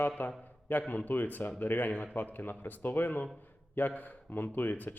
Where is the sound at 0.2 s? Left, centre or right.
Left.